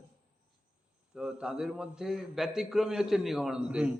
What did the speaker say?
তো তাদের মধ্যে ব্যতিক্রমী হচ্ছে নিগমানন্দ দেব।